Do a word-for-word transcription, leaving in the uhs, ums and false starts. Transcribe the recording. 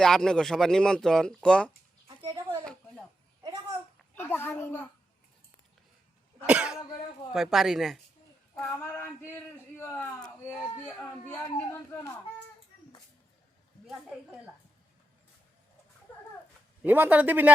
আপনাকে সবার নিমন্ত্রণ ক। কয় পারি না। আমার আন্টির বিয়ার নিমন্ত্রণ। নিমন্ত্রণ দিবি না।